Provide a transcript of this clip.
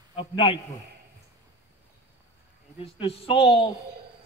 Of knighthood. It is the soul.